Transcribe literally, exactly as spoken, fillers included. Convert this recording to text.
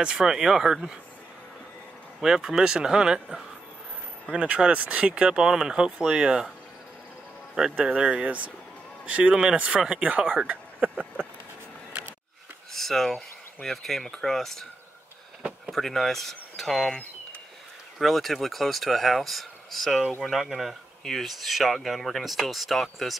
His front yard. We have permission to hunt it. We're gonna try to sneak up on him and hopefully, uh, right there, there he is. Shoot him in his front yard. So we have came across a pretty nice tom relatively close to a house. So we're not gonna use shotgun. We're gonna still stock this.